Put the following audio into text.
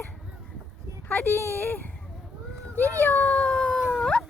Hadi. Geliyor.